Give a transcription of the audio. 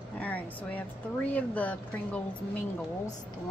Alright, so we have three of the Pringles Mingles, the